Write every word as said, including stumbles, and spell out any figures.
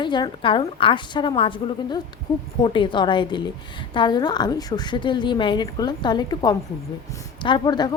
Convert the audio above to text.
কারণ আঁশ ছাড়া মাছগুলো কিন্তু খুব ফোটে তড়ায় দিলে, তার জন্য আমি সর্ষে তেল দিয়ে ম্যারিনেট করলাম, তাহলে একটু কম ফুটবে। তারপর দেখো।